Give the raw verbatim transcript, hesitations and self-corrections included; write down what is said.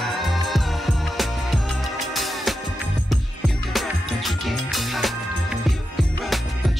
You can run, but you can't hide. You can run, but